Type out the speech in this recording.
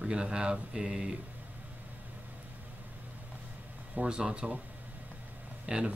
We're going to have a horizontal and a